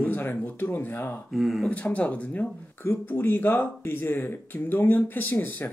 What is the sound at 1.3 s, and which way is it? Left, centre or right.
Speech, centre.